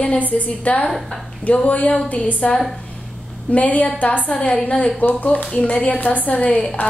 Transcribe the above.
A necesitar, yo voy a utilizar media taza de harina de coco y media taza de